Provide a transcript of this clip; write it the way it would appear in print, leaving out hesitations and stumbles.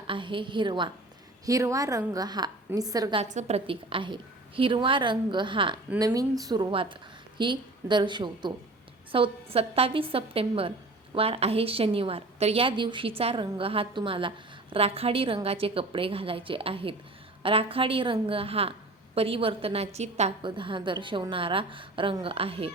आहे हिरवा. हिरवा रंग हा निसर्गाचं प्रतीक आहे. हिरवा रंग हा नवीन सुरुवात ही दर्शवतो. 27 सप्टेंबर वार आहे शनिवार. तर या दिवशीचा रंग हा तुम्हाला राखाडी रंगाचे कपडे घालायचे आहेत. राखाडी रंग हा परिवर्तनाची ताकद हा दर्शवणारा रंग आहे.